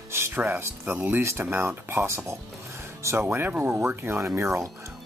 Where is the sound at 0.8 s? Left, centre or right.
Right.